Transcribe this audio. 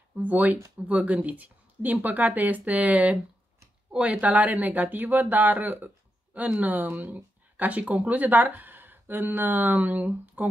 Voi vă gândiți. Din păcate este o etalare negativă, dar ca și concluzie, dar în